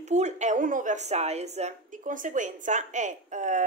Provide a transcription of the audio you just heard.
Il pull è un oversize, di conseguenza è